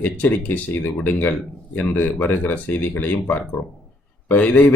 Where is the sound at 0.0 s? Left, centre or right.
Left.